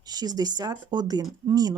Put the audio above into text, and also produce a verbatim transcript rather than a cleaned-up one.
шістдесят один. Мінус.